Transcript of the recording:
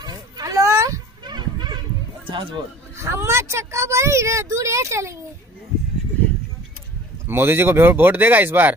Hello. अच्छा बोल। हम चक्का बोले ना, दूर ये चलेंगे। मोदी जी को वोट देगा इस बार?